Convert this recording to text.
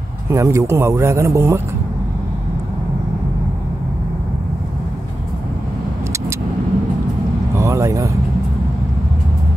Ngậm vụ con màu ra cái nó bung mất. Đó, lên nó.